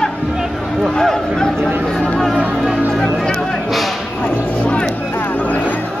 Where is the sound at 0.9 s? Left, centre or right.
Centre.